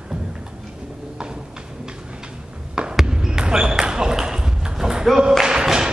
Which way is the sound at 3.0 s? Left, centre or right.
Centre.